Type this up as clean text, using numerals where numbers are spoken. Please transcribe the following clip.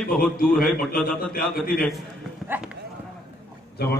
बहुत दूर है म्हटलं जातं त्या गतीने.